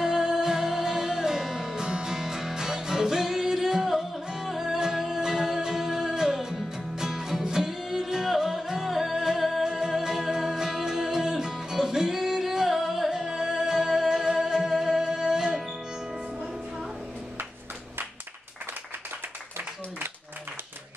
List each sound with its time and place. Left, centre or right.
0.0 s music: right
9.1 s music: centre
9.4 s music: centre
9.7 s music: centre